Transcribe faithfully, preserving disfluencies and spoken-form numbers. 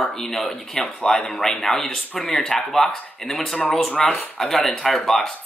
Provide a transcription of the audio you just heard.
You know, you can't apply them right now. You just put them in your tackle box, and then when summer rolls around, I've got an entire box.